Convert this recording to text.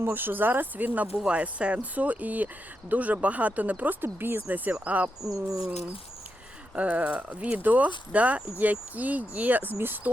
Що зараз він набуває сенсу і дуже багато не просто бізнесів, а відео, да, які є змістовними.